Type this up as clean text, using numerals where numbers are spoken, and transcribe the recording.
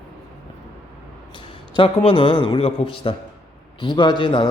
자, 그러면은 우리가 봅시다. 두 가지 나눠.